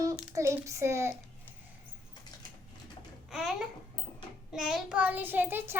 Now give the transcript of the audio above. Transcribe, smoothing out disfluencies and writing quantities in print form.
Clips and nail polish అయితే.